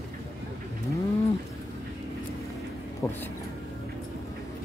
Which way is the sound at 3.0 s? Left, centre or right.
Centre.